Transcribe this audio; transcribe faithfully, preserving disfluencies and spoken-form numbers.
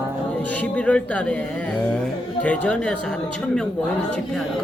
이제 십일월 달에 네. 대전에서 한 천 명 모이는 집회 할.